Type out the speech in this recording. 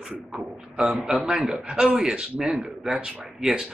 Fruit called? Mango. Oh yes, mango, that's right, yes.